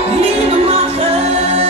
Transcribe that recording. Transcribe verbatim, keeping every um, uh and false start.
Liebe machen.